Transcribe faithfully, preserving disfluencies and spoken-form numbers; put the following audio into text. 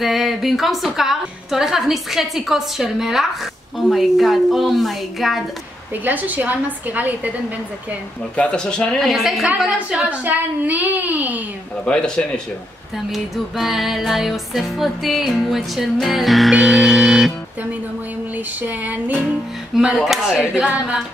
במקום סוכר, אתה הולך להכניס חצי כוס של מלח. Oh my God, oh my God. בגלל ששירן מזכירה לי את עדן בן זקן. מלכת השושנים. אני עושה איתכם קודם סרטון. השושנים! על הבית השני, שירן. תמיד הוא בא אליי, אוסף אותי עם וט של מלך. תמיד אומרים לי שאני מלכה של דרמה.